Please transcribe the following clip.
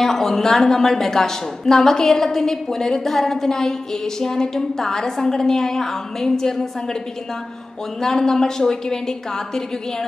ഒന്നാണ് നമ്മൾ mega show. നവകേരളത്തിന്റെ പുനരുദ്ധാരണത്തിനായി ഏഷ്യാനെറ്റും താരസംഘടനയായ അമ്മയും ചേർന്ന് സംഘടിപ്പിക്കുന്ന ഒന്നാണ് നമ്മൾ ഷോയ്ക്ക് വേണ്ടി കാത്തിരിക്കുകയാണ്.